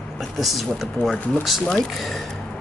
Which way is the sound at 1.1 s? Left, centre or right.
Centre.